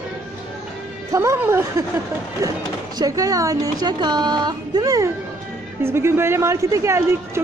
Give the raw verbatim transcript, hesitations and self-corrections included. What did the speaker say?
Tamam mı? Şaka yani, şaka. Değil mi? Biz bugün böyle markete geldik. Çok